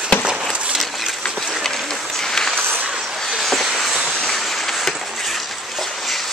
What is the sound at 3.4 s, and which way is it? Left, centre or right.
Vehicle, centre.